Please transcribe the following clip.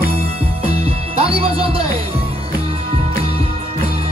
ताली बजाउँदै।